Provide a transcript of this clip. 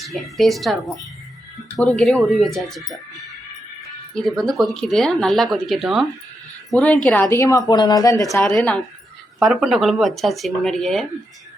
டேஸ்ட்டாக இருக்கும். முருங்கைக்கீரையும் உருவி வச்சாச்சு. இப்போ இது வந்து கொதிக்குது, நல்லா கொதிக்கட்டும். முருங்கைக்கீரை அதிகமாக போனதுனால தான் இந்த சாறு. நான் பருப்புண்ட குழம்பு வச்சாச்சு முன்னாடியே.